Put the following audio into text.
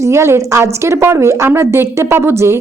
সিরিয়ালের আজকের পর্বে আমরা দেখতে পাবো যে